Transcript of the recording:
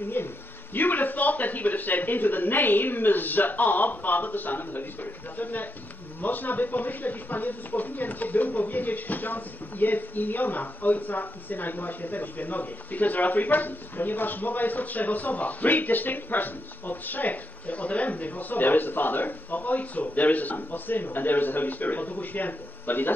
Imieniu. You would have thought that he would have said, into the names of the Father, the Son, and the Holy Spirit. Zapewne można by pomyśleć, iż Pan Jezus powinien był powiedzieć, chrzcząc je w imionach Ojca i Syna i Ducha Świętego, liczbie mnogiej. Because there are three persons. Ponieważ mowa jest o trzech osobach. Three distinct persons. O trzech odrębnych osobach. There is the Father, O Ojcu, there is the Son, o Synu, and there is the Holy Spirit. O Duchu Świętym. But he doesn't